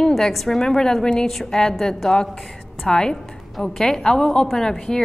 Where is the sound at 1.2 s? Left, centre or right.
Centre.